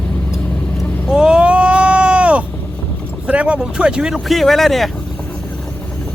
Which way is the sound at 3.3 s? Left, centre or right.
Centre.